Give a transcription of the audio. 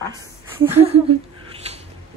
Pas.